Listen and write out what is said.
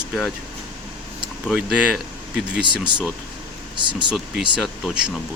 5 пройде під 800, 750 точно буде.